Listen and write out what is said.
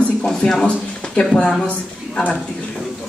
Y confiamos que podamos abatir.